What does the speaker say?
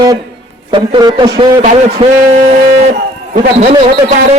সন্তর উদ্দেশ্যে দাঁড়িয়েছে, বিপদ হলে হতে পারে।